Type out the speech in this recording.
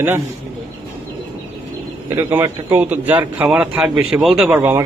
না? এরকম একটা কবুতর যার খামার থাকবে সে বলতে পারবো আমার।